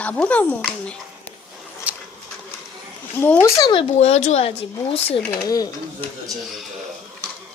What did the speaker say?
나보다 모르네. 모습을 보여줘야지, 모습을.